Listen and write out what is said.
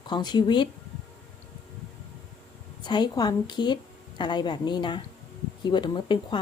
ของชีวิต ใช้ความคิดอะไรแบบนี้นะ keyword มันเป็นความ